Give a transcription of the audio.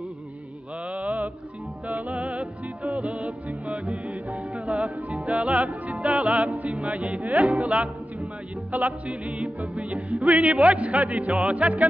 Лапти да лапти да лапти мои, лапти да лапти да лапти мои, эх, лапти мои, лапти липовые. Вы не бойтесь ходить, о, тятька.